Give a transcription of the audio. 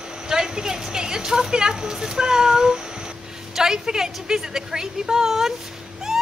Don't forget to get your toffee apples as well. Don't forget to visit the Creepy Barn.